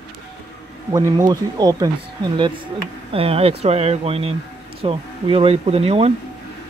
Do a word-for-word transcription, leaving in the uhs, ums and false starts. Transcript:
When it moves, it opens and lets uh, extra air going in. So we already put a new one.